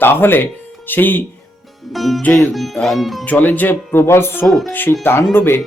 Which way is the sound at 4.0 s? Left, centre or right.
Left.